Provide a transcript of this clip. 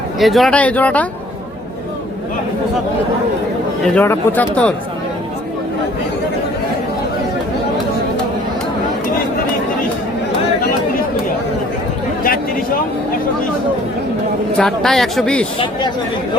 এই জোড়াটা, এই জোড়াটা, এই জোড়াটা 75। চারটায় 120।